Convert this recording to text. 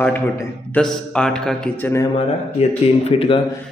8 foot है, 10-8 का kitchen है हमारा। ये 3 फीट का।